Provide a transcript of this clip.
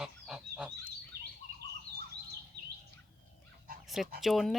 เสร็จโจรแน